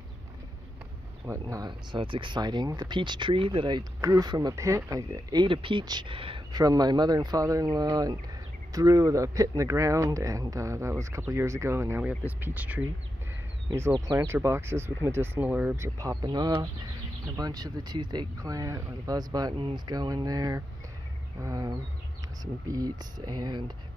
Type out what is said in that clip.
Whatnot. So it's exciting. The peach tree that I grew from a pit, I ate a peach from my mother and father-in-law and threw the pit in the ground, and that was a couple years ago, and now we have this peach tree. These little planter boxes with medicinal herbs are popping off. A bunch of the toothache plant or the buzz buttons go in there. Some beets and